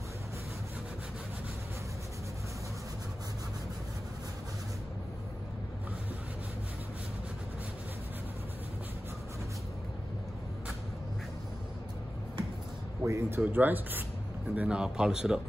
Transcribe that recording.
Wait until it dries, and then I'll polish it up.